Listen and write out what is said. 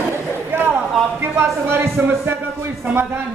क्या आपके पास हमारी समस्या का कोई समाधान?